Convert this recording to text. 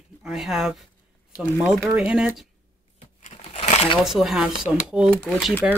I have some mulberry in it. I also have some whole goji berry.